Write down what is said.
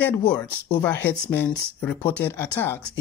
Words over herdsmen's reported attacks.